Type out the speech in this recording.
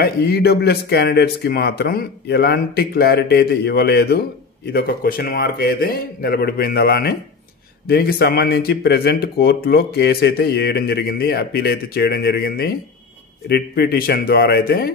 EWS క్యాండిడేట్స్కి మాత్రం ఎలాంటి క్లారిటీ అయితే ఇవ్వలేదు. ఇది ఒక క్వశ్చన్ మార్క్ అయితే నిలబడిపోయింది. అలానే దీనికి సంబంధించి ప్రెజెంట్ కోర్టులో కేసు అయితే వేయడం జరిగింది, అప్పీల్ అయితే చేయడం జరిగింది రిట్ పిటిషన్ ద్వారా అయితే.